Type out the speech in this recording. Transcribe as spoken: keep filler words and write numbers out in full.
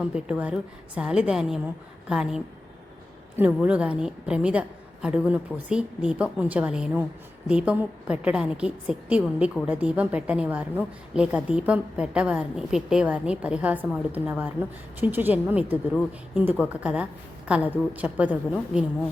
పెట్టువారు శాలిధాన్యము గాని నువ్వులు గాని ప్రమిద అడుగున పోసి దీపం ఉంచవలెను. దీపము పెట్టడానికి శక్తి ఉండి కూడా దీపం పెట్టని వారును లేక దీపం పెట్టవారిని పెట్టేవారిని పరిహాసమాడుతున్న వారును చుంచు జన్మమెత్తుదురు. ఇందుకొక కథ కలదు, చెప్పదగును వినుము.